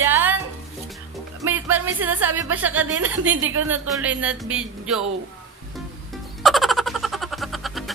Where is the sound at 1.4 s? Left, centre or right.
Centre.